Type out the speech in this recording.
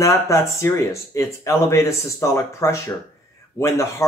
Not that serious. It's elevated systolic pressure. When the heart